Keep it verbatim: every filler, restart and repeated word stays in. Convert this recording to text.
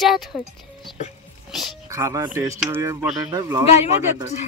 खाना test important है, blog important है।